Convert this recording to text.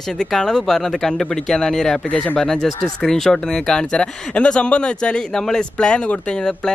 ഇത് കളവ് പറഞ്ഞത് കണ്ടുപിടിക്കാന്നാണ് ഈ ഒരു ആപ്ലിക്കേഷൻ പറഞ്ഞത്. ജസ്റ്റ് സ്ക്രീൻഷോട്ട് നിങ്ങൾക്ക് കാണിച്ചു തരാം. എന്താ സംഭവം എന്ന് വെച്ചാൽ നമ്മൾ പ്ലേ എന്ന് കൊടുത്തു കഴിഞ്ഞാൽ പ്ലേ.